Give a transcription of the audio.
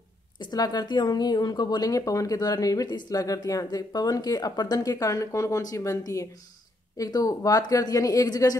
स्थलाकृतियाँ होंगी उनको बोलेंगे पवन के द्वारा निर्मित स्थलाकृतियाँ। पवन के अपरदन के कारण कौन कौन सी बनती है? एक तो वातकृति यानी एक जगह से।